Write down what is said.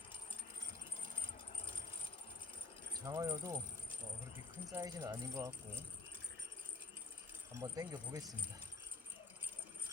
장어여도 그렇게 큰 사이즈는 아닌 것 같고 한번 당겨 보겠습니다.